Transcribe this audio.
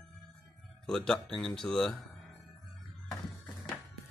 for the ducting into the